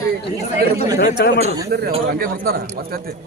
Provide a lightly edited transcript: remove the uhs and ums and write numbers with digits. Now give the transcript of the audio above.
ತಳೆ ಮಾಡ್ರಿ. ಅವ್ರು ಹಂಗೆ ಬರ್ತಾರ ಮತ್ತೆ.